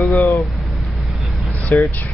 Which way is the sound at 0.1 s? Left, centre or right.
Left.